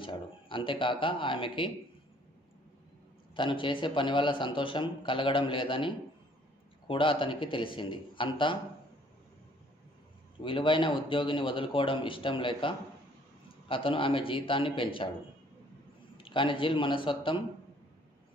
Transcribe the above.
అంతేకాక ఆమెకి తను చేసే పనివల్ల సంతోషం కలగడం లేదని కూడా అతనికి తెలిసింది. అంత విలువైన ఉద్యోగిని వదులుకోవడం ఇష్టం లేక అతను ఆమె జీతాన్ని పెంచాడు. కానీ జిల్ మనస్తత్వం.